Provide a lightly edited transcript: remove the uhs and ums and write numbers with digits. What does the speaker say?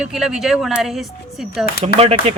निवडणुकीला विजय होणार आहे हे सिद्ध. 100%.